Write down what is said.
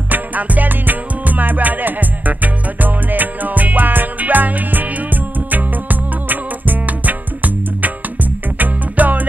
I'm telling you, my brother, so don't let no one bribe you. Don't